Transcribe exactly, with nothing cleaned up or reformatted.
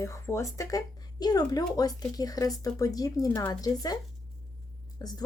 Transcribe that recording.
Хвостики і роблю ось такі хрестоподібні надрізи з.